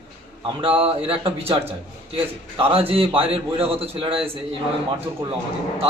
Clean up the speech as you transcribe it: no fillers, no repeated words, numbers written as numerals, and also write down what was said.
আমরা এর একটা বিচার চাই, ঠিক আছে? তারা যে বাইরের বহিরাগত ছেলেরা এসে এইভাবে মারধর করলো আমাকে, তার।